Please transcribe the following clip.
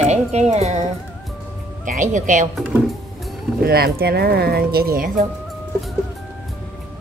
Để cái cải vô keo, mình làm cho nó dẻ dẻ xuống.